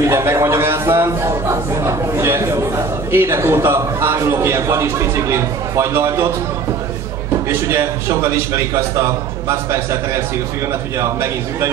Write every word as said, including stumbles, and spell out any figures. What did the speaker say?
Röviden megmagyaráznám. Ugye évek óta árulok ilyen fagyis biciklin fagylaltot, és ugye sokan ismerik azt a Bud Spencer Terence Hill filmet, ugye a Megint.